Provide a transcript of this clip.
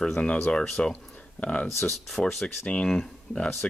Than those are. So it's just 416,